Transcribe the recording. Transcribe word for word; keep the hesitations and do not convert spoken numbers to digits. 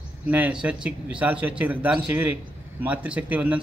ने स्वैच्छिक विशाल स्वैच्छिक रक्तदान शिविर मातृशक्ति वंदन।